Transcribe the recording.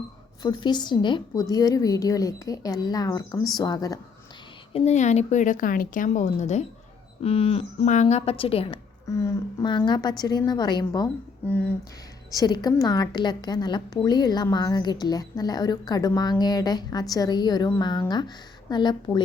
Food ഫീസ്റ്റിന്റെ പുതിയൊരു വീഡിയോയിലേക്ക് എല്ലാവർക്കും സ്വാഗതം. ഇന്ന് ഞാനിപ്പോൾ ഇവിടെ കാണിക്കാൻ പോകുന്നത് മാങ്ങാ പച്ചടിയാണ്. മാങ്ങാ പച്ചടി എന്ന് പറയുമ്പോൾ ശരിക്കും നാട്ടിലൊക്കെ നല്ല പുളിയുള്ള മാങ്ങ കിട്ടില്ലേ, നല്ല ഒരു കടുമാങ്ങയുടെ ആ ചെറിയൊരു മാങ്ങ നല്ല പുളി.